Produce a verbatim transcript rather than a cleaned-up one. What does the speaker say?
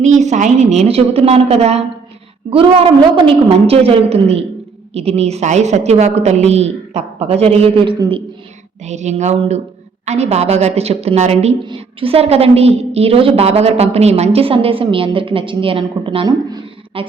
నీ సాయిని నేను చెబుతున్నాను కదా, గురువారం లోపు నీకు మంచే జరుగుతుంది. ఇది నీ సాయి సత్యవాకు తల్లి, తప్పక జరిగే తీరుతుంది, ధైర్యంగా ఉండు అని బాబాగారితో చెప్తున్నారండి. చూశారు కదండి, ఈరోజు బాబాగారు పంపిన మంచి సందేశం మీ అందరికీ నచ్చింది అని అనుకుంటున్నాను.